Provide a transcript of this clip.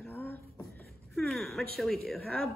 Off. What shall we do? How